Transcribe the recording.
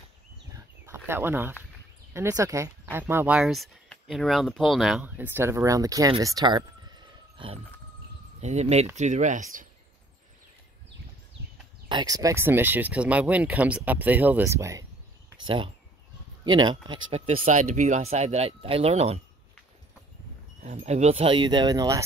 Pop that one off. And it's okay. I have my wires in around the pole now instead of around the canvas tarp. And it made it through the rest. I expect some issues because my wind comes up the hill this way. So, you know, I expect this side to be my side that I learn on. I will tell you, though, in the last